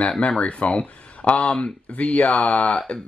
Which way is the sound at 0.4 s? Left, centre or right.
Left.